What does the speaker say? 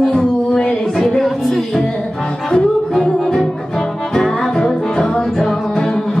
Et les yeux de fille, coucou à votre tonton.